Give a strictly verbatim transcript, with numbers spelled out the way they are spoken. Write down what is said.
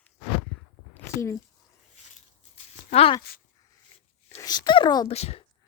Такий він. А, що ти робиш?